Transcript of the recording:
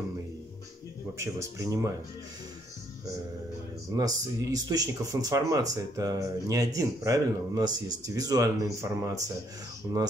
Вообще воспринимают. У нас источников информации это не один, правильно? У нас есть визуальная информация, у нас